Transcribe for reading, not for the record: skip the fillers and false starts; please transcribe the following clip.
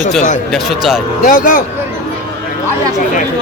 চল, 150 চাই। দাও দাও।